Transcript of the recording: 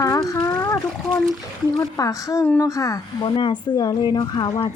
ค่ะ ทุกคน มีฮอดปลาเคิงเนาะค่ะ บ่น่าเชื่อเลยเนาะค่ะว่า